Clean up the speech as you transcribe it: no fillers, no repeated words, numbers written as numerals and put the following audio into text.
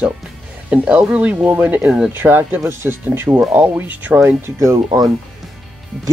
An elderly woman and an attractive assistant who are always trying to go on.